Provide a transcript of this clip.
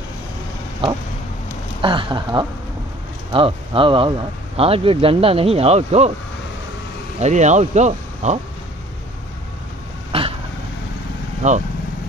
आओ आओ आओ आओ आओ आओ। हाँ जो डंडा नहीं, आओ तो, अरे आओ तो, आओ आओ।